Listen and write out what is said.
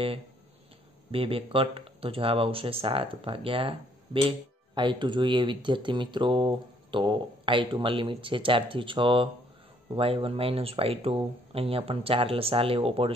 બે બે કટ, તો જવાબ આવશે 7/2. I2 જોઈએ વિદ્યાર્થી મિત્રો, તો આઈ ટુમાં લિમિટ છે 4થી 6, y1 minus y2. અહીંયા પણ ચાર લસા લેવો પડશે.